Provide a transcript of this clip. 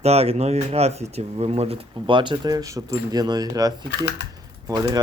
Так, нові графіті. Ви можете побачити, що тут є нові графіті. От.